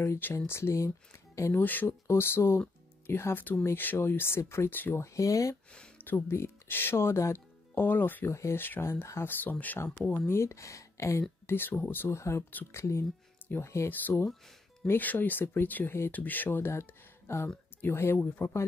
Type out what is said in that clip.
Gently, and also you have to make sure you separate your hair to be sure that all of your hair strands have some shampoo on it, and this will also help to clean your hair. So make sure you separate your hair to be sure that your hair will be properly.